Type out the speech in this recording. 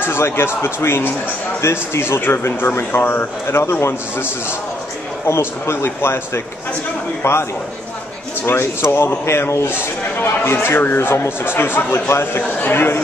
This is, I guess, between this diesel-driven German car and other ones is this is almost completely plastic body, right? So all the panels, the interior is almost exclusively plastic. Do you do any